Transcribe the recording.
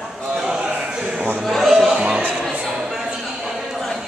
All the monsters, monsters.